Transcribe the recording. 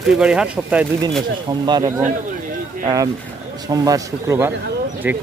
বাড়ি হাট সপ্তাহে 2 দিন বসে, সোমবার এবং সোমবার শুক্রবার। যে।